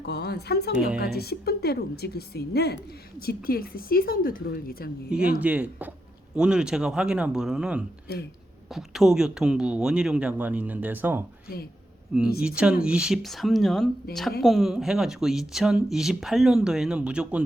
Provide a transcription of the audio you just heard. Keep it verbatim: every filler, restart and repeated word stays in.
건 삼성역까지 네. 십 분대로 움직일 수 있는 지티엑스 C선도 들어올 예정이에요. 이게 이제 국- 오늘 제가 확인한 바로는 네. 국토교통부 원희룡 장관이 있는 데서 네. 음, 이천이십삼 년 네. 착공해가지고 이천이십팔 년도에는 무조건.